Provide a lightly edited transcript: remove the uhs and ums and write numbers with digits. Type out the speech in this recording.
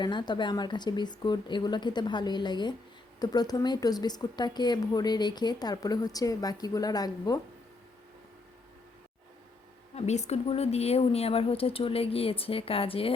না, তবে আমার কাছে বিস্কুট এগুলো খেতে ভালোই লাগে। তো প্রথমে টোস্ট বিস্কুটটাকে ভরে রেখে তারপরে হচ্ছে বাকিগুলো রাখবো। বিস্কুটগুলো দিয়ে উনি আবার হচ্ছে চলে গিয়েছে কাজে।